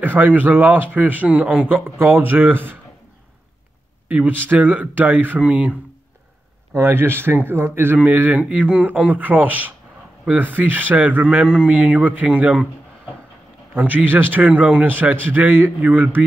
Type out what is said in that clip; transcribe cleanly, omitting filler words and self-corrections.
If I was the last person on God's earth, he would still die for me. And I just think that is amazing. Even on the cross, where the thief said, "Remember me in your kingdom." And Jesus turned round and said, "Today you will be